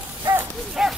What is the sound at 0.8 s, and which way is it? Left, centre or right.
Dog, centre.